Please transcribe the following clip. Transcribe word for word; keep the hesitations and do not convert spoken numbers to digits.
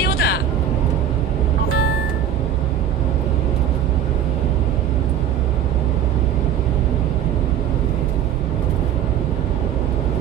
要だ。